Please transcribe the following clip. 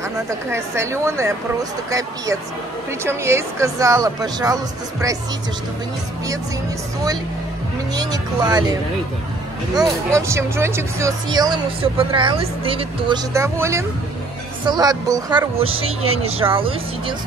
Она такая соленая, просто капец. Причем я ей сказала: пожалуйста, спросите, чтобы ни специи, ни соль мне не клали. Ну, в общем, Джончик все съел, ему все понравилось. Дэвид тоже доволен. Салат был хороший, я не жалуюсь. Единственное,